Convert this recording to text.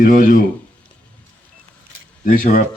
ఈరోజు దేశవ్యాప్తంగా.